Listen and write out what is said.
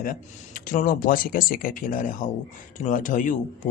ဗျာ။ကျွန်တော်တို့ဘွားစကက်စကက်ဖြစ်လာတဲ့ဟာကိုကျွန်တော်ကဒါကြီးကို